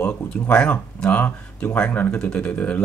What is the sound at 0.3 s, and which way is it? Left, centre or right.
Speech, centre.